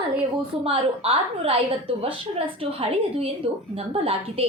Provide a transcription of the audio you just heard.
ದೇವಾಲಯವು ಸುಮಾರು 650 ವರ್ಷಗಳಷ್ಟು ಹಳೆಯದು ಎಂದು ನಂಬಲಾಗಿದೆ.